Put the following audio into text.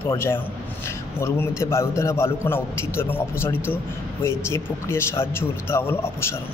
পর্যায়ন। মরুভূমিতে বায়ু দ্বারা বালুকণা উত্থিত এবং অপসারিত হয়ে যে প্রক্রিয়ার সাহায্য হলো তা হলো অপসারণ।